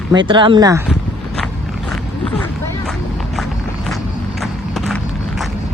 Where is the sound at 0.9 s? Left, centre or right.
Centre.